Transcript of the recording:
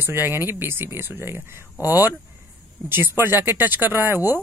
हो जाएगा, यानी कि BC base हो जाएगा। और जिस पर जाके टच कर रहा है वो